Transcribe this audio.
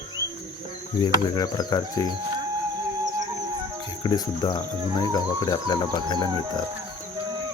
वेगवेगळ्या प्रकारचे खेकडेसुद्धा अजूनही गावाकडे आपल्याला बघायला मिळतात.